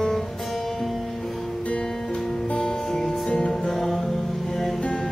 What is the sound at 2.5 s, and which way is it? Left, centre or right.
Music, left.